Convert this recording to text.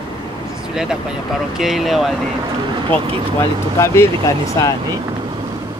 Sisi tulienda kwenye parokia ile, walitukabidhi kanisani.